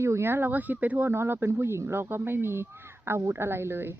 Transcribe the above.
อยู่เงี้ยเราก็คิดไปทั่วเนาะเราเป็นผู้หญิงเราก็ไม่มีอาวุธอะไรเลย